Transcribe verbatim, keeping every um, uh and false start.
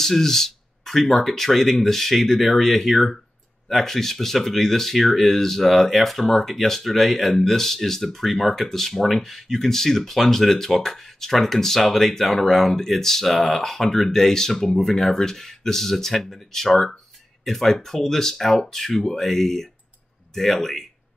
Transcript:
This is pre-market trading, this shaded area here. Actually, specifically, this here is uh, aftermarket yesterday, and this is the pre-market this morning. You can see the plunge that it took. It's trying to consolidate down around its uh, hundred-day simple moving average. This is a ten-minute chart. If I pull this out to a daily,